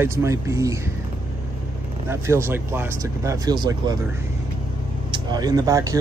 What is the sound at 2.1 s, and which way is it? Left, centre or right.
Speech, centre.